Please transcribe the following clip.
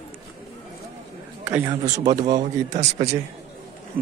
कल यहाँ पे सुबह दुआ होगी 10 बजे।